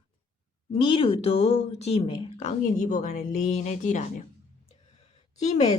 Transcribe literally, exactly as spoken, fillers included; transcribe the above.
見ると ကြည့်မယ်ကောင်းကင်ကြီးပေါ်ကနေလေယာဉ်နဲ့ကြည့်တာမျိုးကြည့်မယ်။